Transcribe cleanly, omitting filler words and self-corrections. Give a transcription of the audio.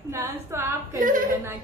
Dance तो आप करिएगा ना।